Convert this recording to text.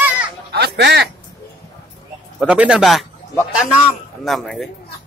Awas, Be. Beto pinten, Mbah? Mbok tanam. 6 nggih.